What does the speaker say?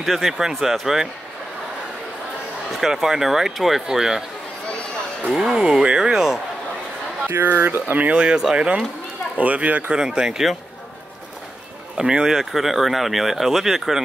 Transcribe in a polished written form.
Disney princess, right? Just got to find the right toy for you. Ooh, Ariel. Secured Amelia's item. Olivia couldn't thank you. Amelia couldn't, or not Amelia, Olivia couldn't.